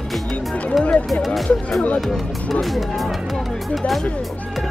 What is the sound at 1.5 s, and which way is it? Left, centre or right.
Speech, left.